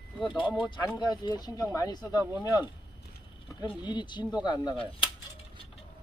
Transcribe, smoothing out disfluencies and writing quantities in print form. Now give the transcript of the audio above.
그거 너무 잔가지에 신경 많이 쓰다 보면 그럼 일이 진도가 안 나가요.